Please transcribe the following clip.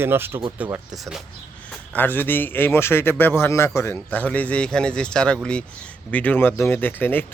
নষ্ট করতে পারতেছে না। আর যদি এই মশারিটা ব্যবহার না করেন তাহলে যে এখানে যে চারাগুলি ভিডিওর মাধ্যমে দেখলেন, একটু।